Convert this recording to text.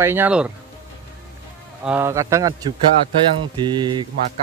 Nya lur. Kadang juga ada yang dimakan.